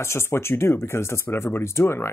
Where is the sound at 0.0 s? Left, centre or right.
Left.